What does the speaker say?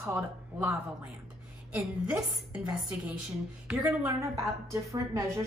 Called Lava Lamp. In this investigation, you're going to learn about different measures.